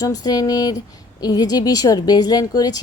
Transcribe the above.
শ্রেণীর ইংরেজি বিষয়ের বেজলাইন করেছি।